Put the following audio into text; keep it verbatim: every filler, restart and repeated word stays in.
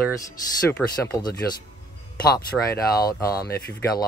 Super simple to just pops right out. Um, if you've got a lot